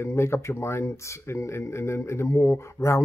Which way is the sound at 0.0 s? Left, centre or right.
Left.